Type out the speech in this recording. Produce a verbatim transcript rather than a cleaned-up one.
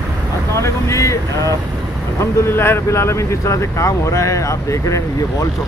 अस्सलाम वालेकुम जी, अल्हम्दुलिल्लाह रब्बिल आलमीन। जिस तरह से काम हो रहा है आप देख रहे हैं, ये वॉल।